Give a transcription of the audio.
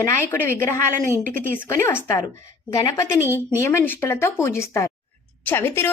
వినాయకుడి విగ్రహాలను ఇంటికి తీసుకుని వస్తారు. గణపతిని నియమనిష్టలతో పూజిస్తారు. చవితి.